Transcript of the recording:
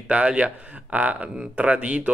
Italia ha tradito.